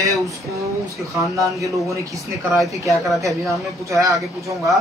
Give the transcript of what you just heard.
उसको उसके खानदान के लोगों ने किसने कराए थे, क्या कराए थे, अभी नाम नहीं पूछा है, आगे पूछूंगा।